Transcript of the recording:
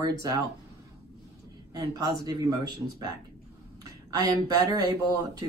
Words out and positive emotions back. I am better able to